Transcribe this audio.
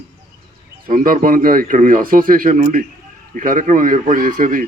సందర్భంగా ఇక్కడ మీ అసోసియేషన్ నుండి ఈ కార్యక్రమం ఏర్పాటు చేసేది.